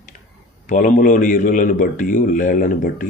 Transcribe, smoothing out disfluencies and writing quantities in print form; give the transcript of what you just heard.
పొలములోని ఇరులను బట్టి లేళ్లను బట్టి.